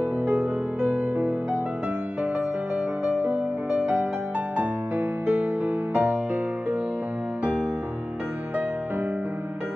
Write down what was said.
(no speech)